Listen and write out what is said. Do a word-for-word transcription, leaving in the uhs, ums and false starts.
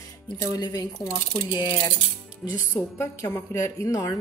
Então ele vem com a colher de sopa, que é uma colher enorme.